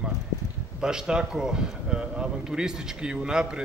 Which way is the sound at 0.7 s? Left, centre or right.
Centre.